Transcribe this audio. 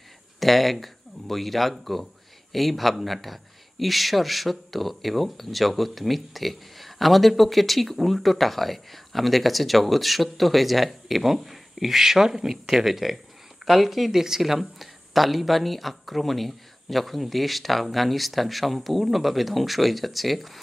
ত্যাগ, বৈরাগ্য, এই ভাবনাটা, ঈশ্বর সত্য এবং জগৎ মিথ্যে। আমাদের পক্ষে ঠিক উল্টোটা হয়, আমাদের কাছে জগৎ সত্য হয়ে যায় এবং ঈশ্বর মিথ্যে হয়ে যায়। কালকেই দেখছিলাম তালিবানি আক্রমণে যখন দেশটা আফগানিস্তান সম্পূর্ণভাবে ধ্বংস হয়ে যাচ্ছে,